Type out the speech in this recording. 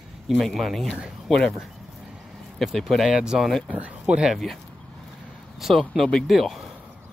You make money or whatever. If they put ads on it or what have you. So, no big deal.